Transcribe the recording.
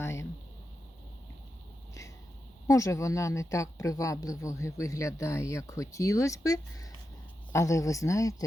Може, вона не так привабливо виглядає, як хотілося би, але ви знаєте,